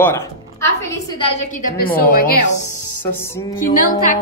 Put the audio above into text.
Bora. A felicidade aqui da pessoa, Guel. Nossa senhora. Que não tá